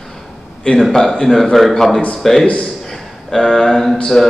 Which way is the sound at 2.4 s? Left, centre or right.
Left.